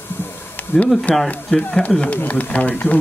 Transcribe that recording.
The other character.